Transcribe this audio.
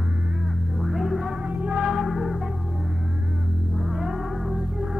So bring back your perfection.